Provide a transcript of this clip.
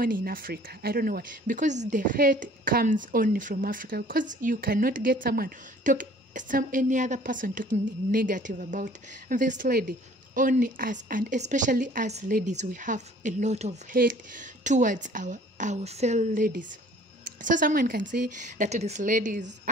In Africa. I don't know why. Because the hate comes only from Africa. Because you cannot get someone talk any other person talking negative about this lady. Only us, and especially us ladies, we have a lot of hate towards our fellow ladies. So someone can say that this lady is